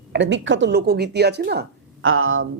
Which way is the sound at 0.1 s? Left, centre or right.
Right.